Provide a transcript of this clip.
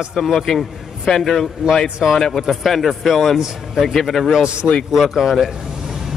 Custom looking fender lights on it with the fender fill-ins that give it a real sleek look on it.